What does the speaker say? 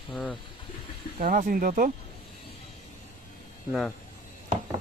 হ্যাঁ। কারণ আছে তো? না।